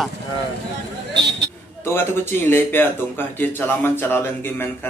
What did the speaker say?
ᱛᱚ ᱜᱟᱛᱮ ᱠᱚ, ᱪᱮᱫ ᱤᱧ ᱞᱟᱹᱭ ᱯᱮᱭᱟ, ᱫᱩᱢᱠᱟ ᱦᱟᱹᱴᱤᱭᱟᱹ ᱪᱟᱞᱟᱣ ᱢᱟᱧ ᱪᱟᱞᱟᱣ ᱞᱮᱱ ᱜᱮ, ᱢᱮᱱᱠᱷᱟᱱ।